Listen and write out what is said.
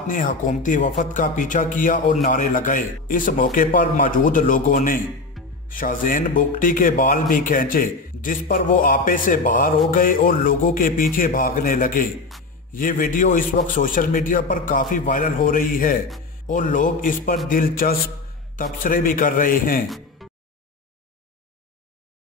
ने हुकूमती वफद का पीछा किया और नारे लगाए। इस मौके पर मौजूद लोगों ने शाहज़ैन बुगटी के बाल भी खींचे, जिस पर वो आपे से बाहर हो गए और लोगों के पीछे भागने लगे। ये वीडियो इस वक्त सोशल मीडिया पर काफ़ी वायरल हो रही है और लोग इस पर दिलचस्प तबसरे भी कर रहे हैं।